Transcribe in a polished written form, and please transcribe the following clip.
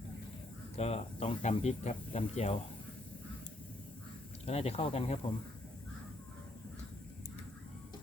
ก็ต้องตำพริกครับตำแจ่ว ก็น่าจะเข้ากันครับผม